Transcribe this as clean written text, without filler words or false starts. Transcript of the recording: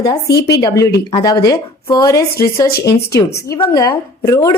CPWD, அதாவது forest research institutes. இவங்க road